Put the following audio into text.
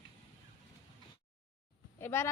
এবার।